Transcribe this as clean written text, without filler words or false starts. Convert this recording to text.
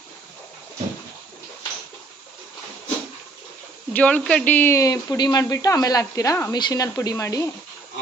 ಜೋಳದ ಕಡ್ಡಿ ಪುಡಿ ಮಾಡಿಬಿಟ್ಟು ಆಮೇಲೆ ಹಾಕ್ತೀರಾ? ಮಿಷಿನಲ್ಲಿ ಪುಡಿ ಮಾಡಿ.